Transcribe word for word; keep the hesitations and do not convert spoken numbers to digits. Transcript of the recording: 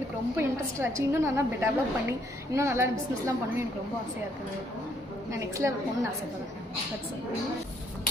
எனக்கு ரொம்ப இன்ட்ரெஸ்ட் ஆச்சு. இன்னும் நல்லா டெவலப் பண்ணி இன்னும் நல்லா பிஸ்னஸ்லாம் பண்ணணும் எனக்கு ரொம்ப ஆசையாக இருக்குது. நான் நெக்ஸ்ட் லெவல் போகணுன்னு ஆசைப்பட்றேன். That's all.